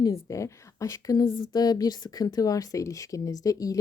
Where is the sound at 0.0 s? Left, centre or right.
Left.